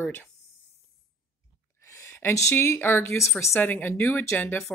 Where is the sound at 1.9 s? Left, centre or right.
Left.